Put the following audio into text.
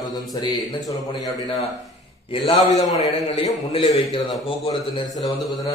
சரி, என்ன சொல்ல போனீங்க அப்படின்னா எல்லா விதமான இடங்களையும் முன்னிலை வைக்கிறதா. போக்குவரத்து நெரிசலை வந்து பார்த்தீங்கன்னா.